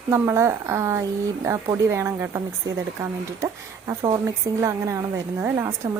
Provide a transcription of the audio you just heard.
നമ്മൾ ഈ പൊടി വേണം കേട്ടോ മിക്സ് ചെയ്തെടുക്കാൻ വേണ്ടിയിട്ട്. ആ ഫ്ലോർ മിക്സിങ്ങിൽ അങ്ങനെയാണ് വരുന്നത്. ലാസ്റ്റ് നമ്മൾ